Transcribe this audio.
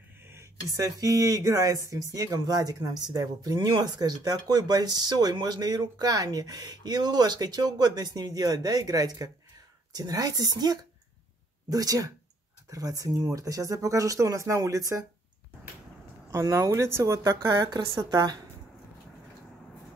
И София играет с этим снегом. Владик нам сюда его принес, скажи, такой большой, можно и руками, и ложкой, что угодно с ним делать, да, играть как. Тебе нравится снег? Доча, оторваться не может. А сейчас я покажу, что у нас на улице. А на улице вот такая красота.